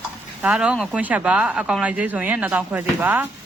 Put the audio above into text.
ဒါတော့ငါးခွန်းချက်ပါ။အကောင်လိုက်ဈေးဆိုရင်2000ခွဲဈေးပါ။